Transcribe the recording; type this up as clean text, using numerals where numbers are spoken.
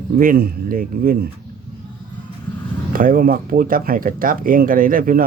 วิน เลขวิน ไผบ่มักปู่จับให้ก็จับเองก็ได้เด้อพี่น้อง